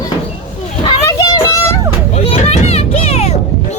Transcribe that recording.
আমাকে। নেবা না কেউ।